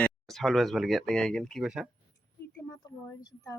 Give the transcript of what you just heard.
চাউল ভাজিব লাগে, ইয়াত লাগি গ'ল। কি কৈছা? এই টেমাটো লৈ দিছো।